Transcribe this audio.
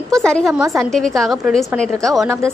இப்போ Saregama Sun டிவிக்காக produce பண்ணிட்டு இருக்க one of the